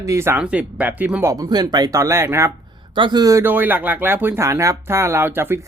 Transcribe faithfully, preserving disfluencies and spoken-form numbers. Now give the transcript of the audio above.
ดี สามสิบ แบบที่ผมบอกเพื่อนๆไปตอนแรกนะครับ ก็คือโดยหลักๆ แล้วพื้นฐานครับ ถ้าเราจะฟิต